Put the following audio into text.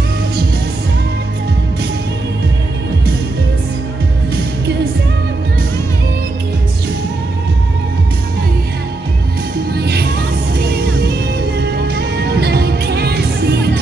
You set the pace, 'cause I'm not thinking straight. My head's spinning around, I can't see.